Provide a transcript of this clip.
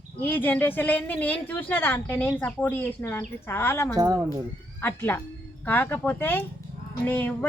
ఈ జనరేషన్లో ఏంది, నేను చూసిన దాంట్లో, నేను సపోర్ట్ చేసిన దాంట్లో చాలా మంది చాలా మంది అట్లా. కాకపోతే నేను.